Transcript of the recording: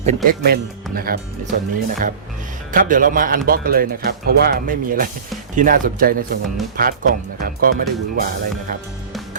เป็น X-Men นะครับในส่วนนี้นะครับ ครับเดี๋ยวเรามา unbox กันเลยนะครับ เพราะว่าไม่มีอะไร ที่น่าสนใจในส่วนของ part กล่องนะครับ ก็ไม่ได้หวือหวาอะไรนะครับ